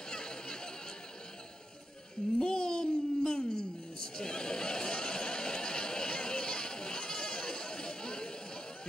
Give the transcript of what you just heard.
Mormons, James.